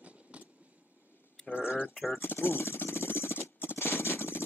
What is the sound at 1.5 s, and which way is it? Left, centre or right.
Speech, left.